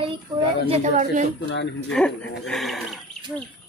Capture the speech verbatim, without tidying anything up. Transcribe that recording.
করে যেতে পারবেন।